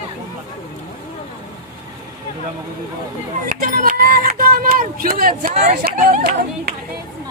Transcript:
শুভেচ্ছা স্বাগতম।